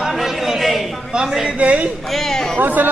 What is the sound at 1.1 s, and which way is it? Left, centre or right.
Speech, centre.